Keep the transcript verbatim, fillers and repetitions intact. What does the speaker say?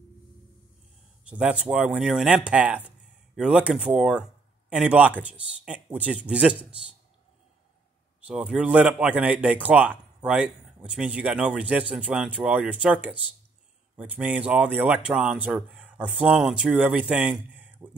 So that's why when you're an empath, you're looking for any blockages, which is resistance. So if you're lit up like an eight-day clock, right, which means you got no resistance running through all your circuits, which means all the electrons are, are flowing through everything.